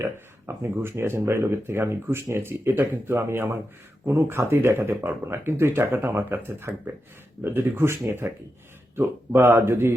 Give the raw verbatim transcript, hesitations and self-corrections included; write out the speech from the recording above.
আপনি ঘুষ নিয়েছেন বা এই লোকের থেকে আমি ঘুষ নিয়েছি, এটা কিন্তু আমি আমার কোনো খাতেই দেখাতে পারবো না, কিন্তু এই টাকাটা আমার কাছে থাকবে যদি ঘুষ নিয়ে থাকি। তো বা যদি।